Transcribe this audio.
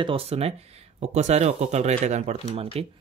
అయితే వస్తున్నాయి. ఒక్కోసారి ఒక్కో కలర్ అయితే కనపడుతుంది మనకి.